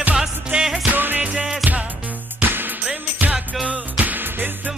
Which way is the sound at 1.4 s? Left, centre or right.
Centre.